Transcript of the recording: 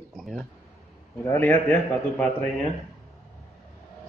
Ya. Kita lihat ya batu baterainya.